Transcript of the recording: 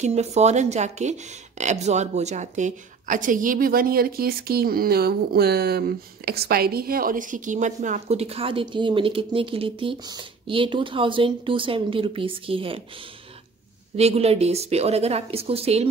में फ़ौरन जाके एब्जॉर्ब हो जाते हैं। अच्छा, ये भी 1 ईयर की इसकी एक्सपायरी है और इसकी कीमत मैं आपको दिखा देती हूँ मैंने कितने की ली थी। ये 2270 रुपीज़ की है रेगुलर डेज़ पे। और अगर आप इसको सेल